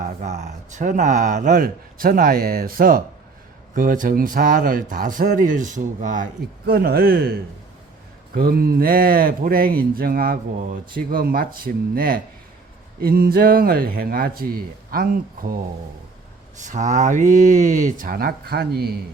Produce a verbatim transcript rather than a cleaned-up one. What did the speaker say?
천하를 천하에서 그 정사를 다스릴 수가 있거늘 금내 불행 인정하고 지금 마침내 인정을 행하지 않고 사위 잔악하니.